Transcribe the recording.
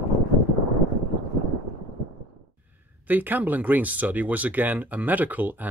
The Campbell and Green study was again a medical and